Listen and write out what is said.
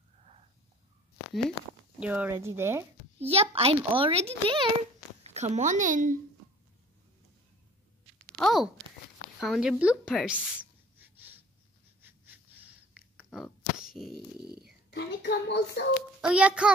Hmm? You're already there? Yep, I'm already there. Come on in. Oh, I found your blue purse. Okay. Can I come also? Oh yeah, come.